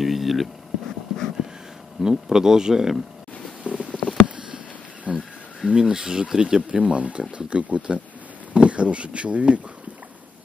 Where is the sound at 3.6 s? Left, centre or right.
Right.